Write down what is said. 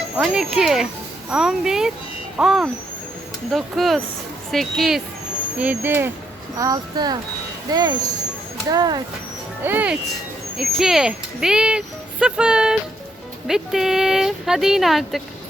12, 11, 10, 9, 8, 7, 6, 5, 4, 3, 2, 1, 0. Bitti. Hadi in artık.